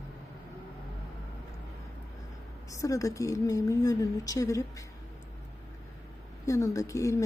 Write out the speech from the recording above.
Sıradaki ilmeğimin yönünü çevirip yanındaki ilmeğe.